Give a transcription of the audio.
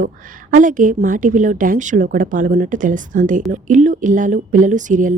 అలాగే మా టీవీలో డ్యాన్స్ షోలో కూడా పాల్గొన్నట్టు తెలుస్తోంది. ఇల్లు ఇల్లాలు పిల్లలు సీరియల్.